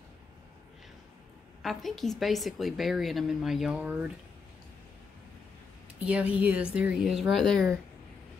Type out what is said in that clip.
I think he's basically burying them in my yard. Yeah, he is. There he is right there.